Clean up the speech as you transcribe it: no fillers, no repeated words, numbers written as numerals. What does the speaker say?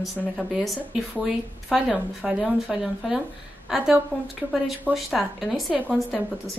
Isso na minha cabeça e fui falhando, falhando, falhando, falhando, até o ponto que eu parei de postar. Eu nem sei há quanto tempo eu tô sem